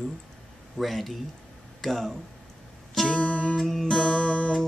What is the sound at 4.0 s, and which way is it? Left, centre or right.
Music, left.